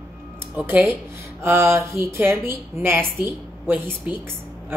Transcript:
Okay? He can be nasty when he speaks.